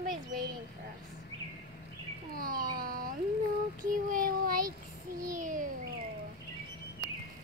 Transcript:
Somebody's waiting for us. Oh, Milky Way likes you.